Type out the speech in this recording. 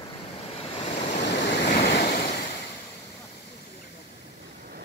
(no speech)